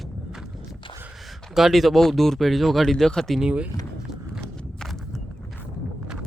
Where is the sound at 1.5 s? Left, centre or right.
Centre.